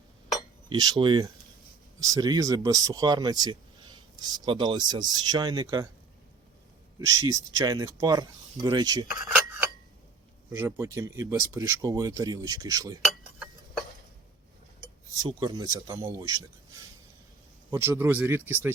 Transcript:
Йшли сервізи без сухарниці, складалися з чайника, 6 чайних пар, до речі, вже потім і без пиріжкової тарілочки йшли. Цукорниця та молочник. Отже, друзі, рідкісний.